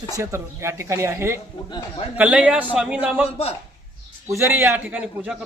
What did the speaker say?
क्षेत्र या ठिकाणी आहे. कल्लय्या स्वामी नामक पुजारी या ठिकाणी पूजा.